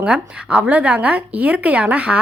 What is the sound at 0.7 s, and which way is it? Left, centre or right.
Speech, right.